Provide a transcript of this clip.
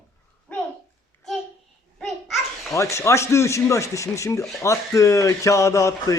1, 2, 1. Açtı, şimdi açtı, şimdi attı, kağıdı attı.